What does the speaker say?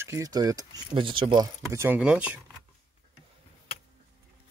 To je będzie trzeba wyciągnąć.